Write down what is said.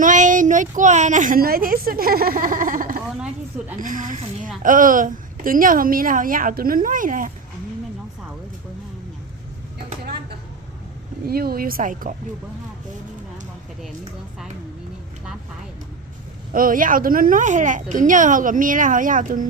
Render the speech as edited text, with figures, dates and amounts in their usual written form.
ນ້ອຍ ນ້ອຍກວ່ານະ ນ້ອຍທີ່ສຸດ. ໂອ້ ນ້ອຍທີ່ສຸດ ອັນນ້ອຍໆ ສ່ຳນີ້ນະ. ເອີ ໂຕໃຫຍ່ເຮົາມີແລ້ວ ເຮົາຢາກເອົາໂຕນ້ອຍໆແຫຼະ. ອັນນີ້ແມ່ນນ້ອງສາວເອີຍ ຢູ່ເບີ 5 ຫຍັງ? ຢູ່ໃສເກາະ? ຢູ່ເບີ 5 ເຕ້ນີ້ນະ ບ່ອນໄຟແດງນີ້ ເບື້ອງຊ້າຍມືນີ້ ນີ້ ຮ້ານຊ້າຍນະ. ເອີ ຢາກເອົາໂຕນ້ອຍໆຫັ້ນແຫຼະ ໂຕໃຫຍ່ເຮົາກໍມີແລ້ວ ເຮົາຢາກເອົາໂຕ